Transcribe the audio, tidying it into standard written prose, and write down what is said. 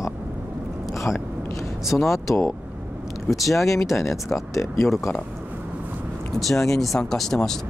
はい。その後、打ち上げみたいなやつがあって、夜から。打ち上げに参加してました。